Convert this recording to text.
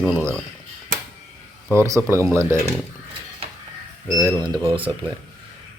വന്നതാണ്. Power supply complaint ആയിരുന്നു. ഇതായിരുന്നു എന്റെ പവർ സപ്ലൈ.